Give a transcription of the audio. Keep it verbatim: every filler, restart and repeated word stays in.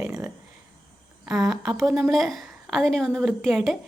പറയുന്നത്. അപ്പോൾ നമ്മൾ അതിനെ ഒന്ന് വൃത്തിയായിട്ട്.